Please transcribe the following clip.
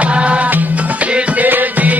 जीते जी।